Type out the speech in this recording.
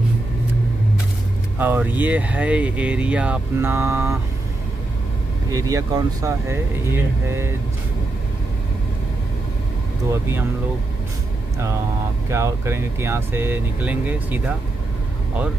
और ये है एरिया अपना, एरिया कौन सा है ये है। तो अभी हम लोग क्या करेंगे कि यहाँ से निकलेंगे सीधा और।